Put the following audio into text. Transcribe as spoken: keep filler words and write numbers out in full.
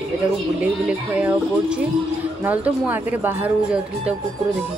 ଏବେ ତାକୁ ବୁଲେଇ ବୁଲେଇ ଖୁଆଇବାକୁ ପଡ଼ୁଛି, ନହେଲେ ତ ମୁଁ ଆଗରେ ବାହାରକୁ ଯାଉଥିଲି ତାକୁ କୁକୁର ଦେଖି।